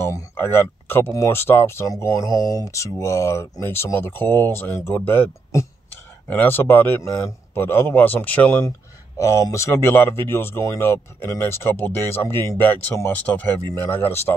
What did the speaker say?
I got a couple more stops, and I'm going home to make some other calls and go to bed. And that's about it, man. But otherwise, I'm chilling. It's going to be a lot of videos going up in the next couple of days. I'm getting back to my stuff heavy, man. I got to stop.